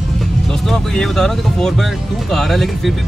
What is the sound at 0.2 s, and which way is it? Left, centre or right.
Speech, centre.